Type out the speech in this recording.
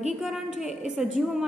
વર્ગીકરણ છે એ સજીવો.